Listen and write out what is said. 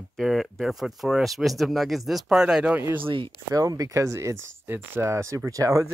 Barefoot Forest Wisdom Nuggets. This part I don't usually film because it's super challenging.